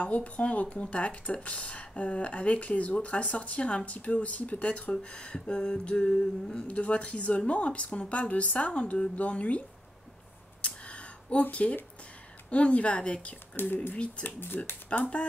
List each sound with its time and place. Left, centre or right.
0.0 s speech: left
10.6 s a sound: left
12.4 s speech: left
14.2 s speech: left
15.0 s speech: left